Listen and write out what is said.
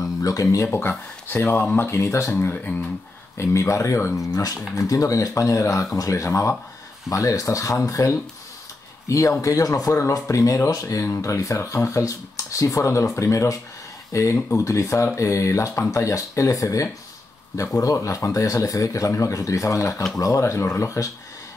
Lo que en mi época se llamaban maquinitas en mi barrio, no sé, entiendo que en España era como se les llamaba, ¿vale? Estas handheld. Y aunque ellos no fueron los primeros en realizar handhelds, sí fueron de los primeros en utilizar las pantallas LCD, ¿de acuerdo? Las pantallas LCD, que es la misma que se utilizaban en las calculadoras y en los relojes.